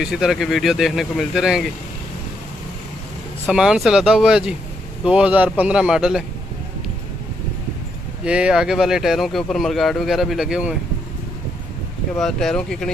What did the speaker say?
इसी तरह की वीडियो देखने को मिलते रहेंगी। सामान से लदा हुआ है जी, 2015 मॉडल है। ये आगे वाले टायरों के ऊपर मरगाड़ वगैरह भी लगे हुए हैं। उसके बाद टायरों की।